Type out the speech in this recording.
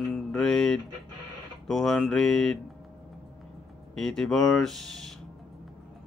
280 bars.